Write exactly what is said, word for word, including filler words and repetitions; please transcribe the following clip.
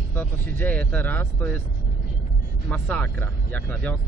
To, co się dzieje teraz, to jest masakra, jak na wiosnę.